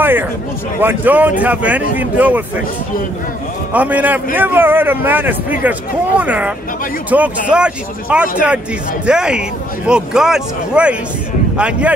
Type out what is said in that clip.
But don't have anything to do with it. I mean, I've never heard a man at Speaker's Corner talk such utter disdain for God's grace, and yet